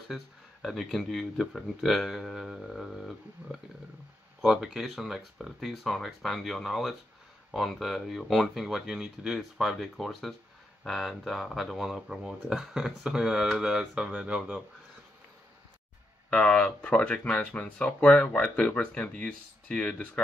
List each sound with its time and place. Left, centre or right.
0.1 s speech: centre
16.3 s speech: centre